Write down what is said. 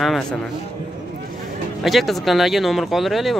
Hammasini. Aka, qiziqqanlarga nomer qoldiraylik.